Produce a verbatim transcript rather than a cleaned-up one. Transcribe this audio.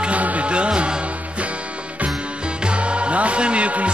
Can't be done. Nothing you can.